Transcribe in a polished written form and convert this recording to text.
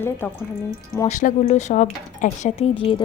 তখন আমি মশলাগুলো সব একসাথেই দিয়ে দেবো।